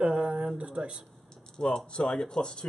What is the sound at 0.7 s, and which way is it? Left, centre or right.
Speech, centre.